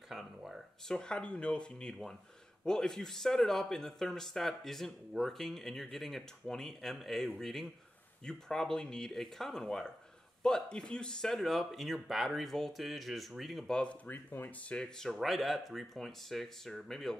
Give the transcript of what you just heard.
Common wire. So how do you know if you need one? Well, if you've set it up and the thermostat isn't working and you're getting a 20 MA reading, you probably need a common wire. But if you set it up and your battery voltage is reading above 3.6 or right at 3.6 or maybe a